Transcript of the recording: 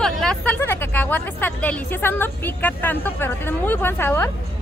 La salsa de cacahuate está deliciosa, no pica tanto, pero tiene muy buen sabor.